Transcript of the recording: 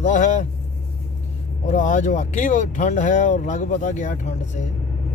है और आज वाकई ठंड है और लग पता गया ठंड से।